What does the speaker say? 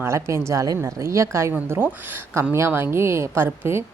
மழை பெஞ்சாலே நிறைய காய் வந்துடும். கம்மியாக வாங்கி பருப்பு.